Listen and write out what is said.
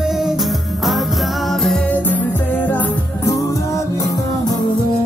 आ जावे दिल तेरा पूरा भी ना होवे।